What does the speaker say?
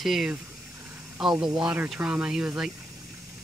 Too. All the water trauma. He was like